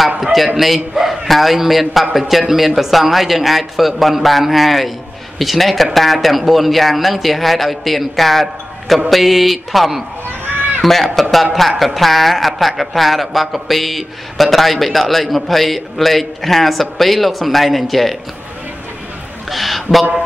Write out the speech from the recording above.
បព្វជិតនេះហើយ មានបព្វជិត មានប្រសង់ហើយ យើងអាចធ្វើបុណ្យបានហើយ។ ដូច្នេះកត្តាទាំង4យ៉ាងហ្នឹងជាហេតុឲ្យទានកើត។ កពីធម្មបតដ្ឋកថា អដ្ឋកថារបស់កពីបត្រៃបិដកលេខ20 លេខ52 លោកសំដែងអញ្ចេះ។ បុ